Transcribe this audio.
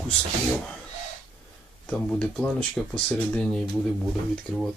Кусків. Там буде планочка посередині і буде Буда відкривати.